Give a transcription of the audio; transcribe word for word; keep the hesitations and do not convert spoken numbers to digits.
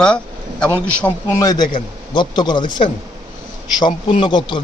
এমনকি সম্পূর্ণ এই দেখেন গর্ত করা, দেখছেন, সম্পূর্ণ গর্ত।